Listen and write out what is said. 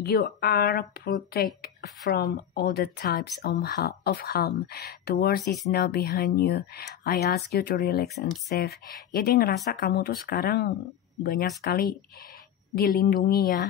You are protected from all the types of harm. The worst is now behind you. I ask you to relax and safe. Ya, dia ngerasa kamu tuh sekarang banyak sekali dilindungi ya.